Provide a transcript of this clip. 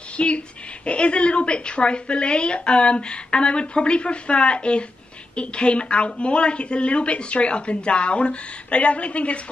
Cute. It is a little bit trifly, and I would probably prefer if it came out more, like it's a little bit straight up and down, but I definitely think it's